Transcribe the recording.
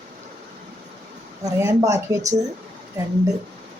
പറയാൻ ബാക്കി വെച്ചത് രണ്ട്.